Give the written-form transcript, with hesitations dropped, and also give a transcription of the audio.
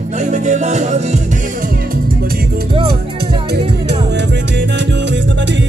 Now you make my body, body go. You know everything I do is nobody.